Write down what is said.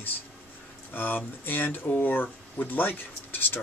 And or would like to start.